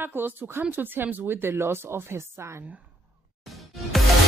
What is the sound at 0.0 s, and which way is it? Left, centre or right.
Speech, right.